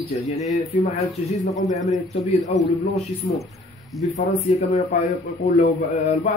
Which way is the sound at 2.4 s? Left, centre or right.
Left.